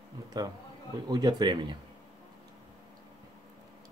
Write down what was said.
Это уйдет времени.